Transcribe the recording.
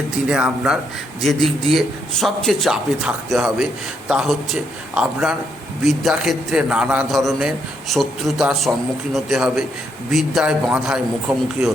দিনে আপনার যে দিক দিয়ে সবচেয়ে চাপে থাকতে হবে তা হচ্ছে আপনার বিদ্যাক্ষেত্রে নানা ধরনের শত্রুতার সম্মুখীন হতে হবে, বিদ্যায় বাধায় মুখোমুখি।